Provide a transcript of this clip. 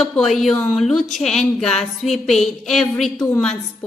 Ito po yung Luce and gas, we paid every 2 months po.